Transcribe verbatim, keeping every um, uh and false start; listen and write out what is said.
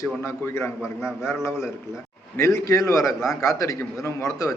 ஒன்றா குவிக்கிறாங்க பாருங்களேன், வேற லெவலில் இருக்குல்ல. நெல் கேழ்வரகுலாம் காத்தடிக்கும் போது நம்ம முறத்தை.